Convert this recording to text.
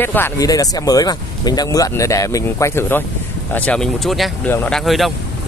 Các bạn, vì đây là xe mới mà mình đang mượn để mình quay thử thôi. Chờ mình một chút nhé, đường nó đang hơi đông.